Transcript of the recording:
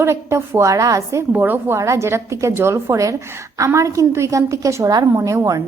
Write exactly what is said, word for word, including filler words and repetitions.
একটা ফোয়ারা আছে, বড় ফোয়ারা, যেটার থেকে জল ফোরের। আমার কিন্তু এখান থেকে সরার মনেও।